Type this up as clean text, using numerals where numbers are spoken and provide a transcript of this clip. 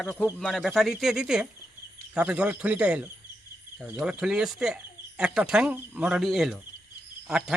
তারপর খুব মানে ব্যথা দিতে দিতে তারপরে জলের থলিটা এলো। তারপর জলের থলি আসতে একটা ঠ্যাং মোটামুটি এলো, আর ঠ্যাং।